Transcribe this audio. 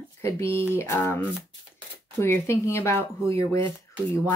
Could be who you're thinking about, who you're with, who you want.